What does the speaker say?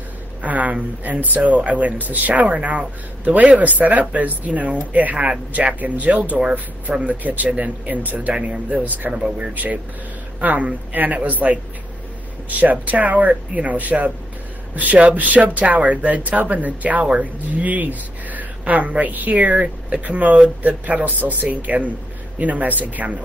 And so I went into the shower. Now, the way it was set up is, you know, it had Jack and Jill door from the kitchen and into the dining room. It was kind of a weird shape. And it was like shub tower, you know, shub tower, the tub and the shower. Jeez. Right here, the commode, the pedestal sink, and, you know, medicine cabinet.